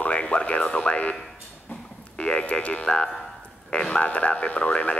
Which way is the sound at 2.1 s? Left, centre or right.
Left.